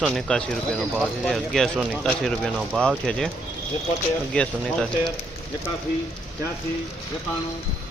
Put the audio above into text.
181 રૂપિયાનો ભાવ છે. 1181 રૂપિયાનો ભાવ છે. 71, 1181. 81, 86, 91.